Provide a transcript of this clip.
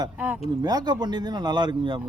கொஞ்சம் மேக்கப் பண்ணியிருந்தீங்கன்னா நல்லா இருக்குங்கய்யா.